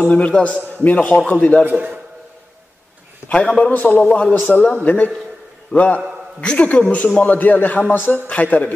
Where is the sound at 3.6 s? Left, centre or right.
Left.